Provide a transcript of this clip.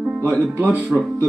Like the